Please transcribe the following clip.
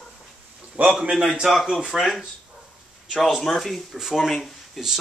Welcome, Midnight Taco friends. Charles Murphy performing his